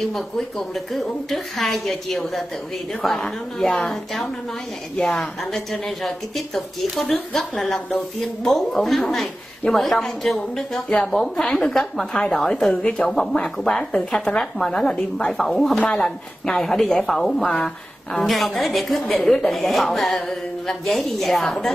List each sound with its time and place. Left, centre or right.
0.0 s a woman's voice: centre
12.7 s speech: centre
13.1 s a woman's voice: centre